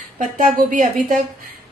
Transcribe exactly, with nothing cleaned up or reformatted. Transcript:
पत्ता गोभी अभी तक।